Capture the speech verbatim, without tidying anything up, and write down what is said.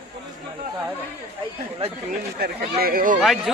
थोड़ा जूम कर ले। भाई।